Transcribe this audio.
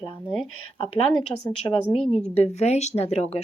Plany, a plany czasem trzeba zmienić, by wejść na drogę.